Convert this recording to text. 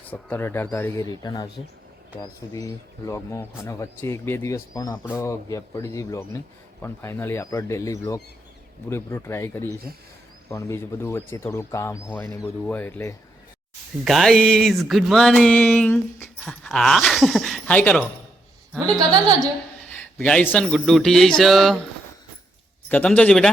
17-18 તારીખે રિટર્ન આવશે. ત્યાર સુધી બ્લોગમાં અને વચ્ચે એક બે દિવસ પણ આપણો ગેપ પડી જાય બ્લોગની, પણ ફાઇનલી આપણો ડેલી બ્લોગ પૂરેપૂરો ટ્રાય કરીએ છીએ. પણ બીજું બધું વચ્ચે થોડું કામ હોય ને બધું હોય એટલે. Guys, good morning. હા, હાય કરો. ગાઈસ, ગુડ્ડુ ઉઠી જઈ છે. ખતમ છે બેટા.